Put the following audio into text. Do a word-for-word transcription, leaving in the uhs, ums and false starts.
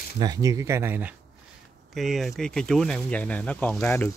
Nè, như cái cây này nè, cái cái cây chuối này cũng vậy nè, nó còn ra được.